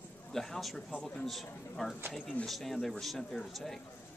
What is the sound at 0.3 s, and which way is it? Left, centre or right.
A man's voice, centre.